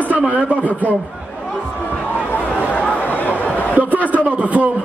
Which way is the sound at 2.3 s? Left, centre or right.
Left.